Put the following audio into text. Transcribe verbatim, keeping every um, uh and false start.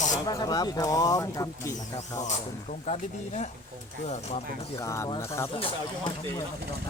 ครับผมคุณกินะครับ เป็นโครงการดีๆนะเพื่อความเป็นระเบียบ การนะครับ ของเมืองนะพี่น้อง.